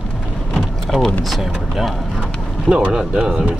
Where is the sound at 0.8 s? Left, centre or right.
Centre.